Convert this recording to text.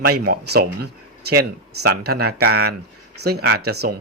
ไม่เหมาะสม เช่น สันทนาการ ซึ่งอาจจะส่ง